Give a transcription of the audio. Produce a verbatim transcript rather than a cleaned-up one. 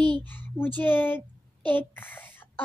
मुझे एक।